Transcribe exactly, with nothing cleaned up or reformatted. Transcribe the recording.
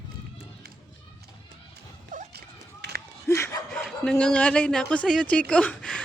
Nangangalay na ako sa'yo, Chico.